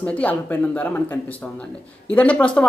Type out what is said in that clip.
అయితే అల్పపీడనం ద్వారా మనకు కనిపిస్తుందండి. ఇదండి ప్రస్తుతం.